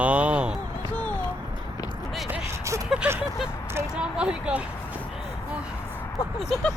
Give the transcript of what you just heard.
무서워. 근데 이제 경찰 한 번 하니까.